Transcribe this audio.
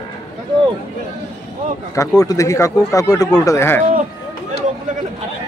কাকু একটু দেখি, কাকু কাকু একটু গরুটা হ্যাঁ।